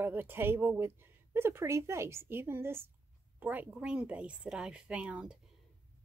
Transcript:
Of a table with a pretty vase, even this bright green vase that I found.